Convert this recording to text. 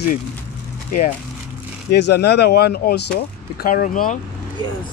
Yeah. There's another one also, the caramel. Yes.